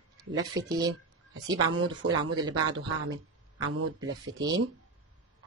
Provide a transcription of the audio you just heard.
لفتين، هسيب عمود وفوق العمود اللي بعده هعمل عمود بلفتين.